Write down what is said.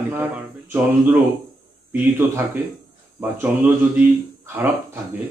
আপনার চন্দ্র পীড়িত থাকে বা চন্দ্র যদি খারাপ থাকে।